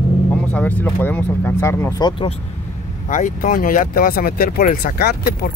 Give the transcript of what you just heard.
Vamos a ver si lo podemos alcanzar nosotros. Ay, Toño, ya te vas a meter por el zacate.